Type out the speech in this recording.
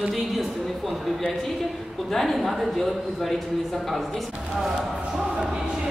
Это единственный фонд в библиотеке, куда не надо делать предварительный заказ. Здесь в чем отличие?